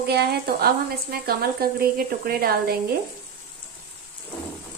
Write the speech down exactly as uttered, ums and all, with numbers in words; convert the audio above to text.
हो गया है तो अब हम इसमें कमल ककड़ी के टुकड़े डाल देंगे।